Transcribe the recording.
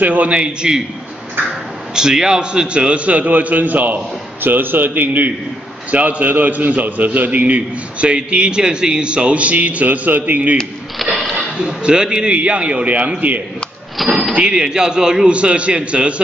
最后那一句，只要是折射都会遵守折射定律，只要折都会遵守折射定律。所以第一件事情，熟悉折射定律。折射定律一样有两点，第一点叫做入射线折射。